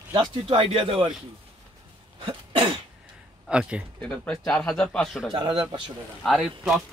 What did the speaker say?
Just একটু idea দেওয়া আর কি। ওকে, এটার প্রাইস 4500 টাকা। 4500 টাকা। আর এই টপস।